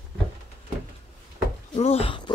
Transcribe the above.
Ну,